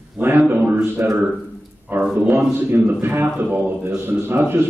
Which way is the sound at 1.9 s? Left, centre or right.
Right.